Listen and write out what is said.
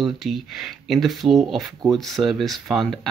In the flow of goods, service, fund,